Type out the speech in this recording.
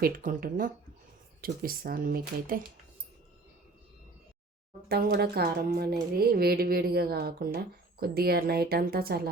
పెట్టుకుంటున్నా, చూపిస్తాను మీకైతే. మొత్తం కూడా కారం అనేది వేడి వేడిగా కాకుండా కొద్దిగా నైట్ అంతా.